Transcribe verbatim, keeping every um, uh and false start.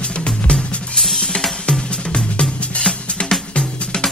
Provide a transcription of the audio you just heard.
(no speech)